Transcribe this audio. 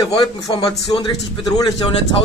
Wolkenformation, richtig bedrohlich. Und jetzt haut